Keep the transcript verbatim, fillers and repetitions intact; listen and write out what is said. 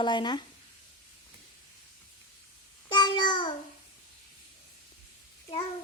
อะไรนะ ตะโล